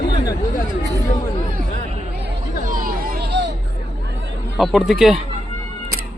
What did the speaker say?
অপরদিকে।